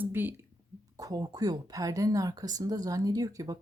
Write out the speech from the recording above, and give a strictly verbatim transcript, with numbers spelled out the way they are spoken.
Bir korkuyor. Perdenin arkasında zannediyor ki bak.